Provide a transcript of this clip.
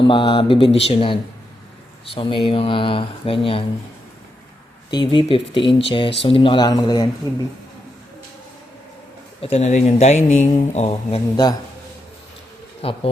Mabibendisyonan. So may mga ganyan. TV 50 inches. So hindi mo na kailangan maglagay ng TV. Ito na rin yung dining. Oh, ganda. Tapos,